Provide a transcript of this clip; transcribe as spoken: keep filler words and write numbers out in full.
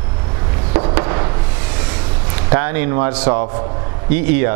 Tan inverse of E E L.